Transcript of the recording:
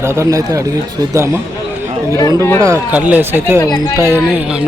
బ్రదర్ని అయితే అడిగి చూద్దాము. ఈ రెండు కూడా కళ్ళేసి అయితే ఉంటాయని.